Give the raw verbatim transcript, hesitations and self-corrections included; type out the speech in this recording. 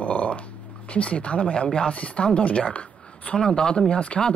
Kimseyi tanımayan bir asistan duracak. Son anda adımı yaz kağıdı.